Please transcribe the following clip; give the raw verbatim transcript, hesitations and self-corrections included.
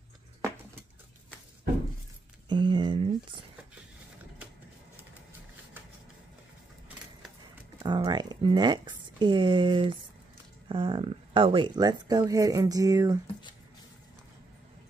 And all right, next is, um, oh wait, let's go ahead and do